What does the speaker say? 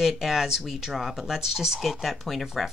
It as we draw, but let's just get that point of reference.